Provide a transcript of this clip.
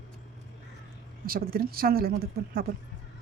अशा पद्धतीने छान झाला आहे मोदक पण हा पण.